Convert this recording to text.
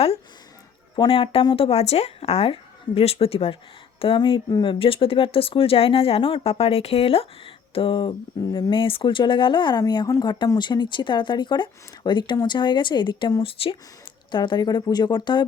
7:45 মতো বাজে আর বৃহস্পতিবার। তো আমি বৃহস্পতিবার তো স্কুল যাই না জানো, আর পাপা রেখে এলো। তো মেয়ে স্কুল চলে গেল আর আমি এখন ঘরটা মুছে নিচ্ছি তাড়াতাড়ি করে। ওই দিকটা মোছা হয়ে গেছে, এই দিকটা মুছছি। তাড়াতাড়ি করে পুজো করতে হবে।